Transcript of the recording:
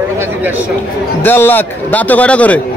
1.5 লাখ। দাঁতে কয়টা করে?